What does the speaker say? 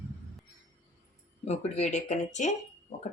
మూకుడు వేడెక్కనిచ్చి ఒక